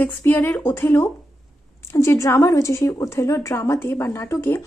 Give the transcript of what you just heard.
শেক্সপিয়ারের Othello যে drama রয়েছে, সেই ওথেলো ড্রামাতে বা নাটকে।